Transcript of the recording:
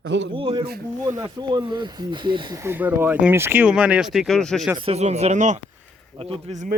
Блогеру було на що он ці перці собирати. Мішки у мене, я ж тобі кажу, що зараз сезон зерно. А тут візьми.